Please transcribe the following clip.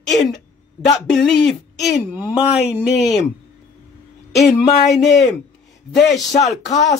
In my name, in my name, they shall cast